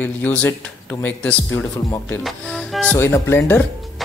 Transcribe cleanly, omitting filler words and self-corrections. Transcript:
We'll use it to make this beautiful mocktail. So in a blender,